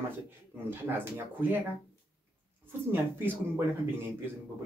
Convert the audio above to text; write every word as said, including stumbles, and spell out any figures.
Manje ngumthandazi, ngiyakhuleka futhi ngiyafisa ukuthi ngibone phambili ngey'mpilo.